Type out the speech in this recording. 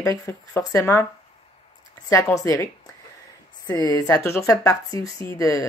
Québec, forcément, c'est à considérer. Ça a toujours fait partie aussi de.